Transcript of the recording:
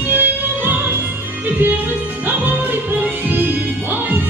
Где мы с тобой танцуем вальс.